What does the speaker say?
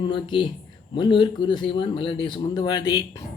நோக்கி மண்ணுயிர்க்கு உரு செய்வான் மலரடி சுமந்து வாழ்த்தி.